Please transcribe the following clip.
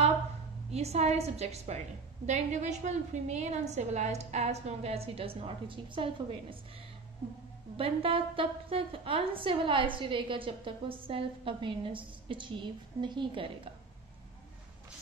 आप ये सारे सब्जेक्ट्स पढ़ लें। The individual remain uncivilized as long as he does not achieve self awareness. बंदा तब तक अनसिविलाइज्ड रहेगा जब तक वो self awareness achieve नहीं करेगा।